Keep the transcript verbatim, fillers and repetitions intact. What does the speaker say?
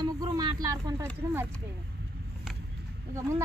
ముగ్గురు మాట్లాడుకుంటూ వచ్చిన మర్చిపోయాను. ఇక ముందు.